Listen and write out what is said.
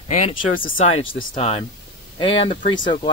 And it shows the signage this time. And the Presoak